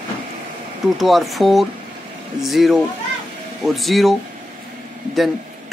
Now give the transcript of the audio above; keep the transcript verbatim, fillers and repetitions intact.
Two two are four, zero और zero, then.